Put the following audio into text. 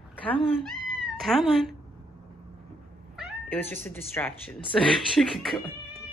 Come on, come on. It was just a distraction, so she could go.